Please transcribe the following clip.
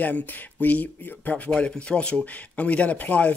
We perhaps wide open throttle, and we then apply a